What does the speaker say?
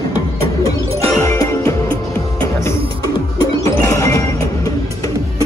Yes.